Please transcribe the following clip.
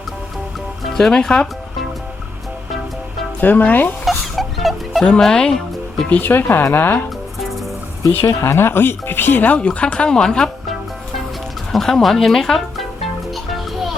เจอไหมครับ เจอไหม เจอไหมพี่พี่ช่วยหานะ พี่ช่วยหานะเอ้ยพี่พี่แล้วอยู่ข้างๆหมอนครับ ข้างๆหมอนเห็นไหมครับ